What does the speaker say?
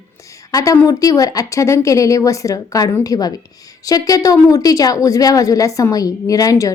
आता मूर्तीवर आच्छादन केलेले वस्त्र काढून ठेवावे. शक्यतो मूर्तीच्या उजव्या बाजूला समई, निरांजन.